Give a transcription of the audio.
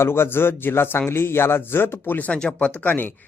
तालुका जत, जिल्हा सांगली याला जत पोलिसांच्या पथकाने.